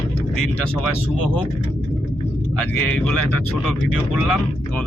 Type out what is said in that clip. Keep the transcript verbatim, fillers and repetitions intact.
দিনটা সবাই শুভ হোক। আজকে এই বলে একটা ছোট ভিডিও করলাম। তোমাদের।